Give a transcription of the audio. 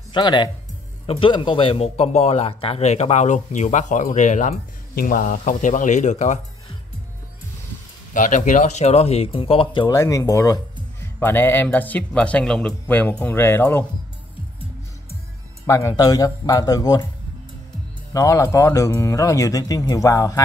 Rất là đẹp. Lúc trước em có về một combo là cả rề cả bao luôn, nhiều bác hỏi con rề lắm nhưng mà không thể bán lẻ được các bác. Rồi trong khi đó sau đó thì cũng có bác chủ lấy nguyên bộ rồi. Và nay em đã ship và săn lùng được về một con rề đó luôn. 3.400 nhá, 3.400 gold. Nó là có đường rất là nhiều tín hiệu vào.